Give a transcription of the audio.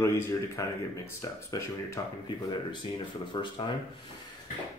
Easier to kind of get mixed up, especially when you're talking to people that are seeing it for the first time.